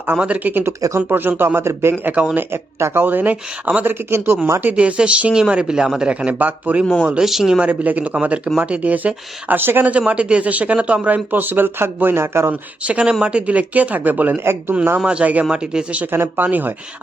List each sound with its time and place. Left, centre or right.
0.2 s a man's voice: right
2.1 s speech: right
2.5 s speech: right
4.1 s a man's voice: right
4.8 s speech: centre
7.0 s speech: centre
7.6 s speech: right
10.1 s speech: centre; by 12.5 s right
12.8 s speech: centre; by 14.8 s right
14.9 s speech: centre
16.1 s speech: right